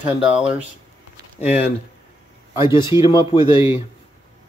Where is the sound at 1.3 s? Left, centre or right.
Left.